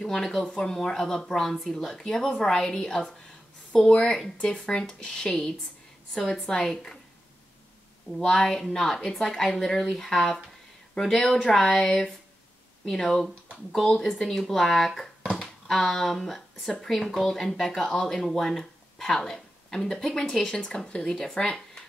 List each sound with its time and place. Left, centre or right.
0.0 s speech: centre
8.2 s speech: centre